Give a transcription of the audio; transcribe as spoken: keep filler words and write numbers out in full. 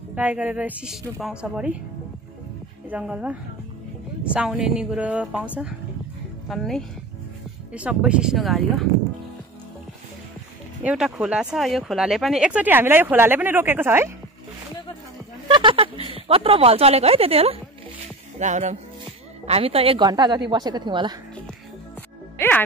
प्राय गरेर सिस्नु पाउँछ बढी जङ्गलमा, साउने निगुरो पाउँछ टन्नै। यो सबै सिस्नो घारी हो। एउटा खोला छ, यो खोलाले पनि एकचोटि हामीलाई यो खोलाले पनि रोकेको छ है। कत्रो भल चलेको है त्यति बेला। राम राम, हामी त एक घन्टा जति बसेको थियौँ होला। ए।